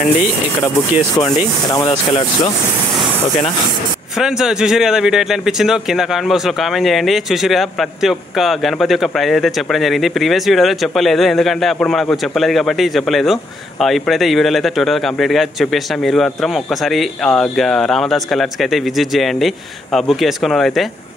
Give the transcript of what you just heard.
అండి ఇక్కడ బుక్ చేసుకోండి రామదాస్ కలర్స్లో, ఓకేనా ఫ్రెండ్స్. చూసిరు కదా వీడియో ఎట్లా అనిపించిందో కింద కామెంట్ బాక్స్లో కామెంట్ చేయండి. చూసిరు కదా ప్రతి ఒక్క గణపతి యొక్క ప్రైస్ అయితే చెప్పడం జరిగింది. ప్రీవియస్ వీడియోలో చెప్పలేదు, ఎందుకంటే అప్పుడు మనకు చెప్పలేదు కాబట్టి చెప్పలేదు. ఇప్పుడైతే ఈ వీడియోలో అయితే టోటల్ కంప్లీట్గా చెప్పేసిన. మీరు మాత్రం ఒక్కసారి రామదాస్ కలర్స్కి అయితే విజిట్ చేయండి బుక్ చేసుకున్న వాళ్ళు అయితే.